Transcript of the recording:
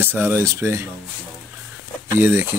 सारा इस पे ये देखें।